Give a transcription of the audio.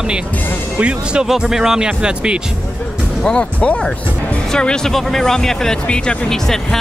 Romney. Will you still vote for Mitt Romney after that speech? Well, of course. Sir, will you still vote for Mitt Romney after that speech, after he said